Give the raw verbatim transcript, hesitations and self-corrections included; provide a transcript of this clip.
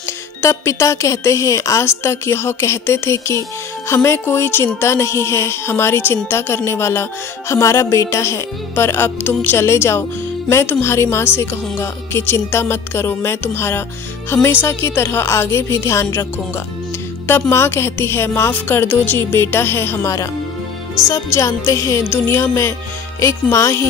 तब पिता कहते हैं, आज तक यह कहते थे कि हमें कोई चिंता नहीं है, हमारी चिंता करने वाला हमारा बेटा है, पर अब तुम चले जाओ, मैं तुम्हारी माँ से कहूँगा कि चिंता मत करो, मैं तुम्हारा हमेशा की तरह आगे भी ध्यान रखूँगा। तब माँ कहती है, माफ़ कर दो जी, बेटा है हमारा। सब जानते हैं दुनिया में एक माँ ही।